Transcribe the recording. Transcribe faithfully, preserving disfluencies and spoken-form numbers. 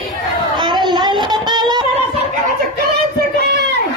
अरे लय लय लय लय सरकारचं करायचं काय?